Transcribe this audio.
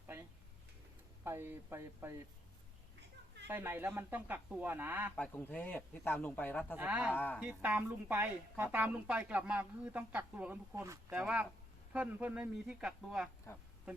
ไปไหนแล้วมันต้องกักตัวนะ ไปกรุงเทพที่ตามลุงไปรัฐสภา ที่ตามลุงไป พอตามลุงไปกลับมาคือต้องกักตัวกันทุกคน แต่ว่าเพื่อนไม่มีที่กักตัว ครับ เพิ่น